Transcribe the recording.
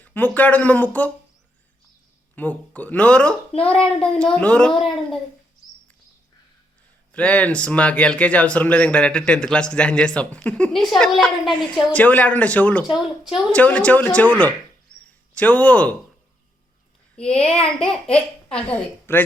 ముక్కు ఆడుంది మా ముక్కు, ముక్కు, నోరు. నోరు ఏడుంటది? నోరు. నోరు. నోరు ఏడుంటది? ఫ్రెండ్స్, మాకు ఎల్కేజీ అవసరం లేదు, ఇంక డైరెక్ట్ 10th క్లాస్కి జాయిన్ చేస్తాం. నీ చెవులు ఏడుంటాయి? నీ చెవులు. చెవులు ఆడుండే? చెవులు. చెవులు, చెవులు. చెవులు, చెవులు, చెవులు, చెవు. ఏ అంటే ఏ అంటది.